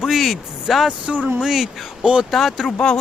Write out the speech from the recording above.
Засурмить ота труба.